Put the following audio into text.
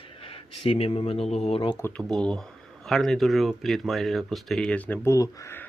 Сім'ями минулого року то було гарний дуже оплід, майже пустих яєць не було.